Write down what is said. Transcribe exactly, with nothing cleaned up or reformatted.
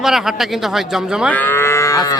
হাটটা কিন্তু হয় জমজমাট। আজকে।